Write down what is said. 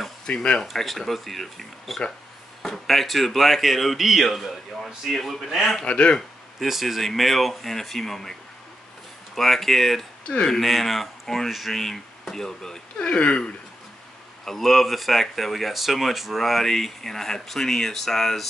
Female. Actually, okay. Both these are females. Okay. Back to the blackhead OD yellow belly. You want to see it with banana? I do. This is a male and a female maker. Blackhead, Dude. Banana, orange dream, yellow belly. Dude. I love the fact that we got so much variety and I had plenty of size.